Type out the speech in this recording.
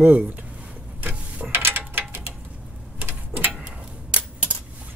Removed.